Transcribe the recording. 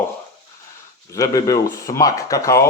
Żeby był smak kakao.